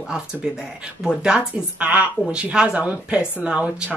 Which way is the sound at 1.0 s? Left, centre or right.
Centre.